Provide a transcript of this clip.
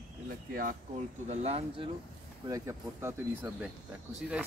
Quella che ha accolto dall'angelo, quella che ha portato Elisabetta. Così lei